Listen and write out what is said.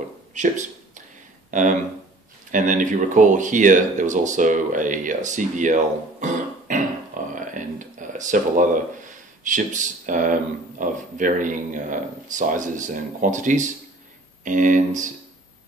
Ships. And then if you recall here, there was also a CVL and several other ships of varying sizes and quantities. And